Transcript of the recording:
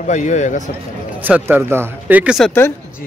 بھائی ہوئے گا 70 دا۔ 70 دا، 170۔ جی۔